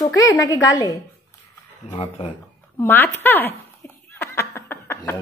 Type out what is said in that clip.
চোখে নাকি গালে? মাথায়। মাথায়।